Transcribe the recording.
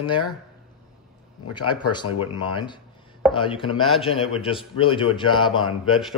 In there, which I personally wouldn't mind. You can imagine it would just really do a job on vegetables.